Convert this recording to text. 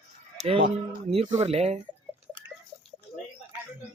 ಏ, ನೀರು ಕುಡಿ ಬರ್ಲಿ.